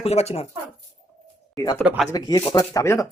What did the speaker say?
খুঁজে পাচ্ছি না। এতটা ভাজবে ঘিয়ে কতটা যাবে জানো?